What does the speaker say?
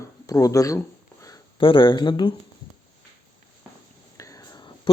Продажу, перегляду.